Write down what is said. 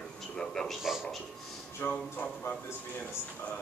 So that was the thought process. Joe, you talked about this being a